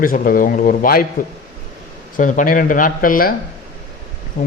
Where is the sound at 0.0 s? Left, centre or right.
Left.